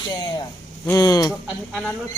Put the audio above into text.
แจ อันนั้นรถ